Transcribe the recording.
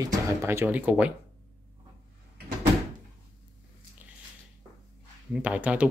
就係擺咗呢個位。咁大家都。